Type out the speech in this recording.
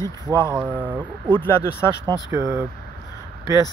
Voire au-delà de ça, je pense que PS.